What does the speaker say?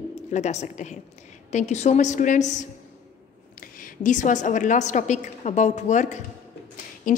लगा सकते हैं। Thank you so much students. This was our last topic about work.